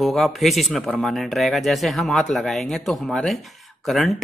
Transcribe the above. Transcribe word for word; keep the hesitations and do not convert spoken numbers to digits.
होगा, फेस इसमें परमानेंट रहेगा। जैसे हम हाथ लगाएंगे तो हमारे करंट।